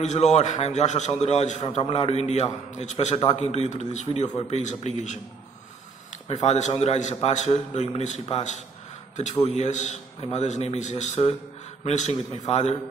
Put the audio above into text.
Praise the Lord. I am Joshua Soundararaj from Tamil Nadu, India. It's a pleasure talking to you through this video for PACE application. My father Soundararaj is a pastor doing ministry past 34 years. My mother's name is Esther, ministering with my father.